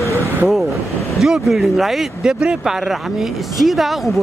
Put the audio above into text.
हो। यो बिल्डिङलाई देब्रे पारेर हामी सिधा उँभो।